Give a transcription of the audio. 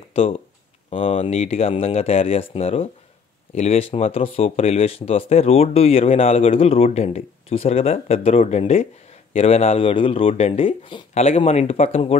తో నీట్గా అందంగా తయారు చేస్తున్నారు. ఎలివేషన్ మాత్రం సూపర్ ఎలివేషన్తో వస్తే రోడ్డు 24 అడుగులు రోడ్డు అండి. చూసారు కదా, పెద్ద రోడ్డు అండి, 24 అడుగులు రోడ్డు అండి. అలాగే మన ఇంటి పక్కన కూడా.